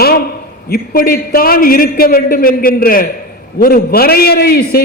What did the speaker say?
நாம் இப்படித்தான் இருக்க வேண்டும் என்கின்ற ஒரு வரையறை.